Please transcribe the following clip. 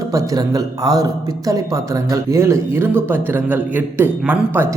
பாத்திரங்கள், 6 பித்தளை பாத்திரங்கள், 7 இரும்பு பாத்திரங்கள், 8 மண் பாத்திரங்கள்.